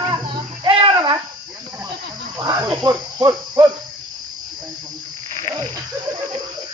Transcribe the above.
ஏய், யாரவன்? போடு போடு போடு.